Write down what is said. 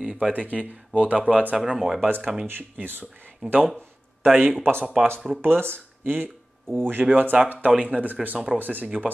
E vai ter que voltar para o WhatsApp normal. É basicamente isso. Então, tá aí o passo a passo para o Plus e o GB WhatsApp, tá o link na descrição para você seguir o passo.